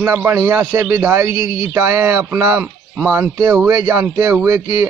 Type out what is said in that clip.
इतना बढ़िया से विधायक जी जिताए हैं, अपना मानते हुए जानते हुए कि।